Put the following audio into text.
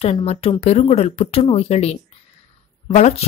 மற்றும் பெருங்குடல் புற்றுநோய்களின் வளர்ச்சி.